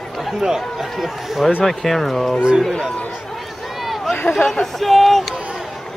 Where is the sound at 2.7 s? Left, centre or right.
Centre.